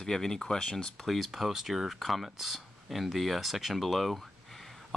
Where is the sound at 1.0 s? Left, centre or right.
Centre.